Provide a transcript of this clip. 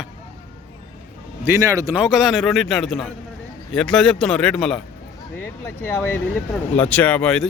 దీన్నే అడుగుతున్నావు కదా, నేను రెండింటిని అడుగుతున్నా. ఎట్లా చెప్తున్నావు రేటు మళ్ళా? రేటు 1,55,000 చెప్తున్నాడు. 1,55,000.